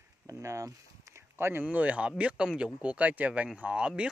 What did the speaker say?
Mình có những người họ biết công dụng của cây chè vằng, họ biết.